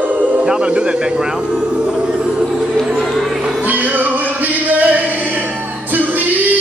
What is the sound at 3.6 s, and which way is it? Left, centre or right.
Music, right.